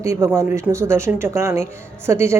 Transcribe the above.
भगवान विष्णू सुदर्शन चक्राने सतीच्या.